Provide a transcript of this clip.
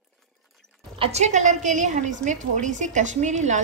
अच्छे कलर के लिए हम इसमें थोड़ी सी कश्मीरी लाल